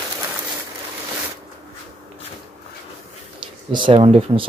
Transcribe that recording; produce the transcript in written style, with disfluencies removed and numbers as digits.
ఈ 7 డిఫరెంట్.